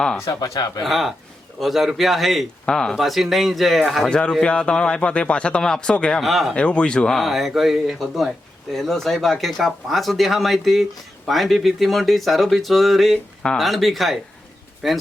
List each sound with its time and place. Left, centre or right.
0.2 s speech: left
0.8 s speech: centre
4.1 s speech: centre
6.2 s speech: centre
6.5 s speech: centre